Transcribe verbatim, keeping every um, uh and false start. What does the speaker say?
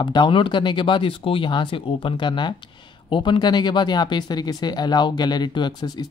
अब डाउनलोड करने के बाद इसको यहाँ से ओपन करना है। ओपन करने के बाद यहाँ पे इस तरीके से allow gallery to access इस।